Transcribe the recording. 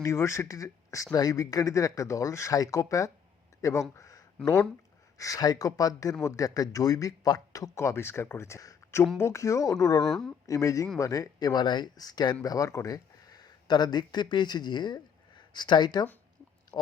ইউনিভার্সিটির স্নায়ুবিজ্ঞানীদের একটা দল সাইকোপ্যাথ এবং নন সাইকোপ্যাথদের মধ্যে একটা জৈবিক পার্থক্য আবিষ্কার করেছে। চুম্বকীয় অনুরণন ইমেজিং মানে এমআরআই স্ক্যান ব্যবহার করে তারা দেখতে পেয়েছে যে স্ট্রাইটাম।